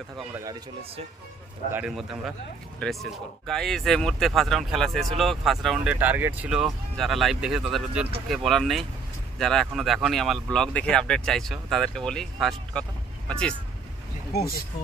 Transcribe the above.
থাকো, আমাদের গাড়ি চলে এসেছে, গাড়ির মধ্যে আমরা ড্রেস চেঞ্জ করবো। গাইস, এই মুহূর্তে ফার্স্ট রাউন্ড খেলা শেষ হলো। ফার্স্ট রাউন্ডে টার্গেট ছিল, যারা লাইভ দেখেছে তাদের জন্য বলার নেই, যারা এখনও দেখোনি আমার ব্লগ দেখে আপডেট চাইছো তাদেরকে বলি, ফার্স্ট কত? 25।